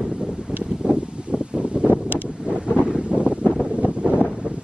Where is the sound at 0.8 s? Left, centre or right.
Right.